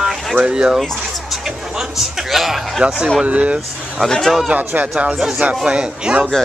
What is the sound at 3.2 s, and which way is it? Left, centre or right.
Speech, right.